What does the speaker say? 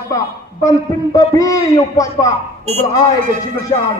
Ban pynbabe ïa u paidbah uba la ai ka jingkyrshan.